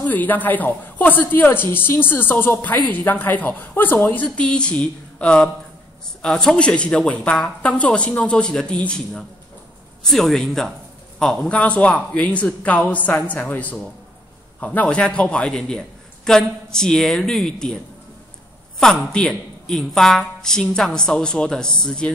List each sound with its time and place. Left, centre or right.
0.0 s a man's voice: left
2.6 s a man's voice: centre
4.4 s speech: centre
18.8 s speech: centre